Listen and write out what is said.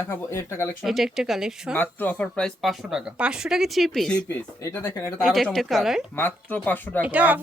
দেখাবো এই একটা কালেকশন। এটা একটা কালেকশন। মাত্র অফার প্রাইস 500 টাকা। 500 টাকা three piece. Three piece. এটা দেখেন, এটা তো আরো এটা একটা চমৎকার। colour। মাত্র 500 টাকা। এটা।